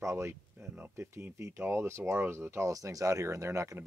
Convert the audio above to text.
Probably, I don't know, 15 feet tall. The saguaros are the tallest things out here, and they're not going to